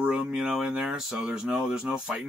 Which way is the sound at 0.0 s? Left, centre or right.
Centre.